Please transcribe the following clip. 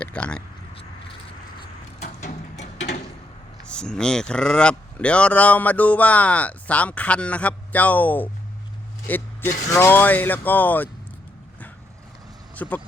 จัดการให้ นี่ครับ เดี๋ยวเรามาดูว่า 3 คันนะครับ เจ้า S700 แล้วก็ ซุปเปอร์